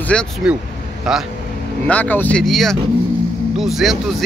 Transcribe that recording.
200 mil, tá? Na carroceria, 200.